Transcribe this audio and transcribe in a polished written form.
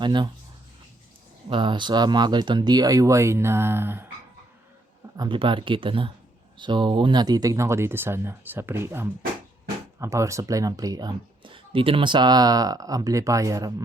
Ano, sa mga ganitong DIY na amplifier kit, ano. So una, titignan ko dito sa preamp, ang power supply ng preamp. Dito naman sa amplifier.